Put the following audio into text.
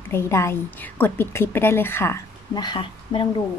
ใดๆ กดปิดคลิปไปได้เลยค่ะนะคะ ไม่ต้องดู